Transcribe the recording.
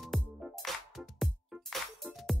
(no speech)